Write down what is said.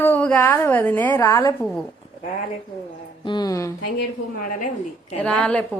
పువ్వు కాదు వదినే, రాలే పువ్వు. రాలే పువ్వు, తంగేడు పువ్వు మోడలే ఉంది. రాలే పువ్వు.